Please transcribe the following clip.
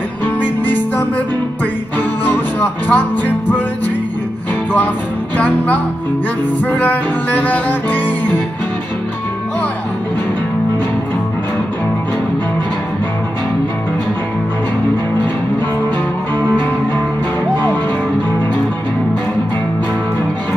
En minister med benlås og trang til politi. God aften Danmark, jeg føler en let allergi. Oh ja.